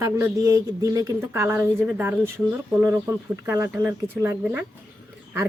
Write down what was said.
পাতাগুলো দিয়ে দিলে কিন্তু কালার হয়ে যাবে দারুণ সুন্দর, কোনো রকম ফুড কালার টালার কিছু লাগবে না। আর